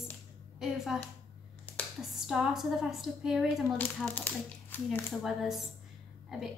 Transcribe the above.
Over the start of the festive period, and we'll just have, like, you know, if the weather's a bit